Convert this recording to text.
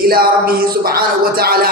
ഇലാ റബ്ബിഹി സുബ്ഹാനഹു വ തആല.